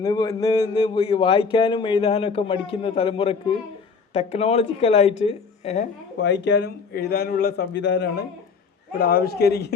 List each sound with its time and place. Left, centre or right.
0.0 s a man's voice: centre
6.1 s a man's voice: left